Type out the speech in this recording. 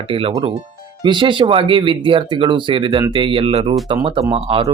ಪಾಟೀಲ್ ಅವರು ವಿಶೇಷವಾಗಿ ವಿದ್ಯಾರ್ಥಿಗಳು ಸೇರಿದಂತೆ ಎಲ್ಲರೂ ತಮ್ಮ ತಮ್ಮ ಆರೋಗ್ಯ.